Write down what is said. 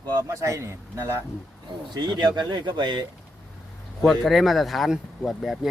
กรอบมาใส่นี่นั่นละ สีเดียวกันเลยก็ไป ขวดก็ได้มาตรฐานขวดแบบใหญ่